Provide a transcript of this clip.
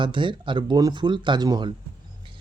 আর বনফুল Taj Mahal.